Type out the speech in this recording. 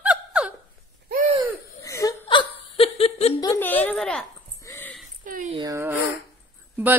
నేను కూడా. అయ్యో.